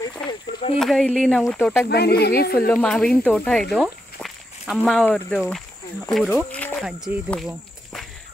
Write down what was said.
ಈಗ ಇಲ್ಲಿ ನಾವು ತೋಟಕ್ಕೆ ಬಂದಿದ್ದೀವಿ. ಫುಲ್ಲು ಮಾವಿನ ತೋಟ ಇದು. ಅಮ್ಮ ಅವ್ರದ್ದು ಊರು, ಅಜ್ಜಿದು.